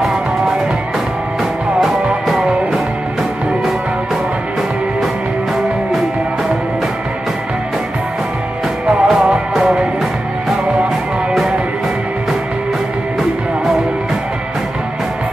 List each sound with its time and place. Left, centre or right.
0.0 s music: centre
2.2 s music: centre
9.0 s music: centre